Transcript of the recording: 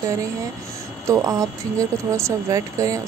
कर रहे हैं तो आप फिंगर को थोड़ा सा वेट करें।